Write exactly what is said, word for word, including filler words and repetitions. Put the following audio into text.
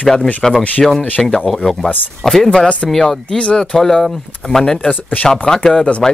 Ich werde mich revanchieren, ich schenke dir auch irgendwas. Auf jeden Fall hast du mir diese tolle, man nennt es Schabracke, das weiß